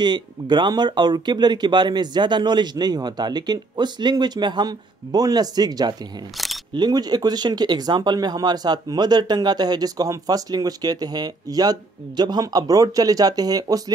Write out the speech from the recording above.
Grammar और vocabulary के बारे में ज़्यादा नॉलेज नहीं होता, लेकिन उस लैंग्वेज में हम बोलना सीख जाते हैं। लैंग्वेज एक्विजिशन के एग्जाम्पल में हमारे साथ मदर टंग आता है, जिसको हम फर्स्ट लैंग्वेज कहते हैं, या जब हम अब्रॉड चले जाते हैं उस।